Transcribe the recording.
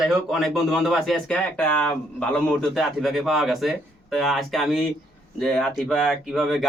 যাই হোক, অনেক বন্ধু বান্ধব আছে, আজকে একটা ভালো মুহূর্ততে আতিফাকে পাওয়া গেছে। তো আজকে আমি যে আতিফা কিভাবে।